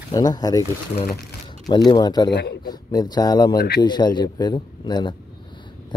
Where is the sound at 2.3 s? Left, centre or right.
Left.